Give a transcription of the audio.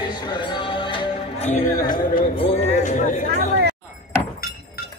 हर हर.